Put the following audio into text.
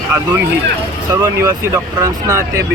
अजूनही सर्व निवासी डॉक्टरांना ते.